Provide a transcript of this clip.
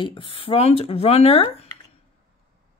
Front Runner.